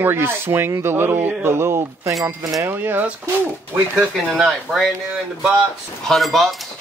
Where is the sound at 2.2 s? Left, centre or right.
Right.